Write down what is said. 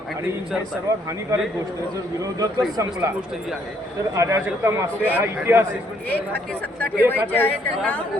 आणि हे सर्वात हानिकारक गोष्ट आहे. जर विरोधकच संपला गोष्ट ही आहे तर अराजकता माजते, हा इतिहास आहे. एक हाती सत्ता ठेवायची आहे त्यांना.